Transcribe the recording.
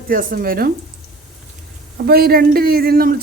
വ്യത്യാസം വരും. അപ്പോൾ ഈ രണ്ട് രീതിയിൽ നമ്മൾ